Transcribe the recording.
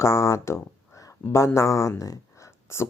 Авокадо, банани.